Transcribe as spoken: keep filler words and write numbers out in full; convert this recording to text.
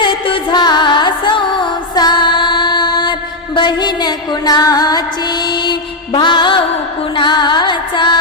तुझा संसार. बहीण कुणाची, भाऊ कुणाचा.